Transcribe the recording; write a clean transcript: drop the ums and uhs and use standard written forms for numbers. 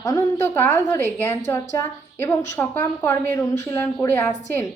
অনন্তকাল ধরে জ্ঞান চর্চা এবং সকাম কর্মের অনুশীলন করে আসছেন।